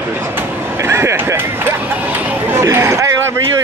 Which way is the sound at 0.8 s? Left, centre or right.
Right.